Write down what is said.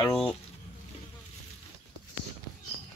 আৰু।